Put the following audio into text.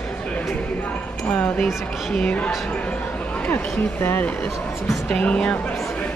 Oh, these are cute. Look how cute that is. Some stamps.